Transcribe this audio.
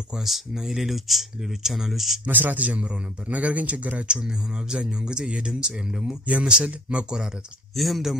ኳስ እና የሌሎች ቻናሎች መስራት ጀምረው ነበር። ነገር ግን ችግራቸው የሚሆነው አብዛኛውን ጊዜ የድምፅ ወይም ደግሞ የምስል መቆራረጥ ነው። ይህም ደግሞ